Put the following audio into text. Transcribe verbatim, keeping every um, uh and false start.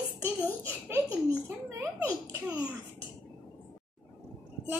Today we're gonna make a mermaid craft.